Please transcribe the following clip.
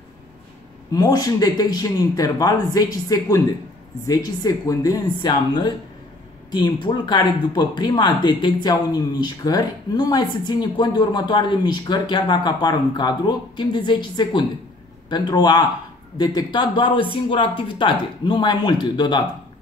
Motion Detection Interval 10 secunde. 10 secunde înseamnă timpul care după prima detecție a unei mișcări nu mai se ține cont de următoarele mișcări, chiar dacă apar în cadru, timp de 10 secunde. Pentru a detecta doar o singură activitate, nu mai multe deodată.